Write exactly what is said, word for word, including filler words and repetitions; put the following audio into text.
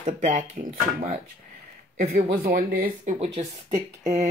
The backing too much. If it was on this, it would just stick in.